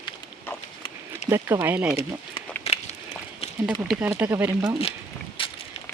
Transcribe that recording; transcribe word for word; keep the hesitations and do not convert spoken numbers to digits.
ഇതൊക്കെ വയലായിരുന്നു. എന്റെ കുട്ടിക്കാലത്തൊക്കെ വരുമ്പം.